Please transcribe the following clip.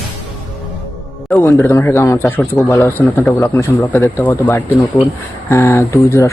Hello বন্ধুরা, তোমরা কেমন আছো? আশা করছি খুব ভালো আছো। নতুন একটা ব্লগ নিয়ে ব্লগটা দেখতে পাবো। তো বাড়িতে নতুন দুই জোড়া।